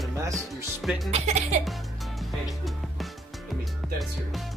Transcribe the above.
A mess. You're spitting. Hey, I mean, dead serious.